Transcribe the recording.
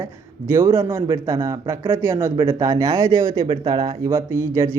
ದೇವ್ರು ಅನ್ನೋನು ಬಿಡ್ತಾನ, ಪ್ರಕೃತಿ ಅನ್ನೋದು ಬಿಡುತ್ತಾ, ನ್ಯಾಯದೇವತೆ ಬಿಡ್ತಾಳ? ಇವತ್ತು ಈ ಜಡ್ಜ್.